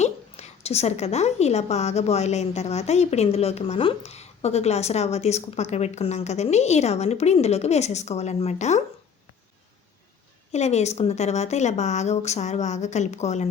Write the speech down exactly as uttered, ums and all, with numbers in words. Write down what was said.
చూసారు కదా, ఇలా బాగా బాయిల్ అయిన తర్వాత ఇప్పుడు ఇందులోకి మనం ఒక గ్లాసు రవ్వ తీసుకుని పక్కన పెట్టుకున్నాం కదండి, ఈ రవ్వని ఇప్పుడు ఇందులోకి వేసేసుకోవాలన్నమాట. ఇలా వేసుకున్న తర్వాత ఇలా బాగా ఒకసారి బాగా కలుపుకోవాలన్నమాట.